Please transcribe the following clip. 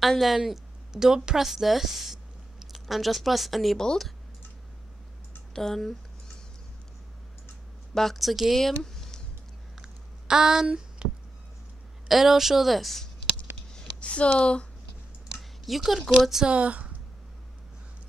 And then don't press this and just press enabled. Done. Back to game, and it'll show this. So you could go to